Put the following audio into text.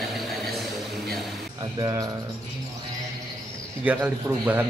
Ada 3 kali perubahan.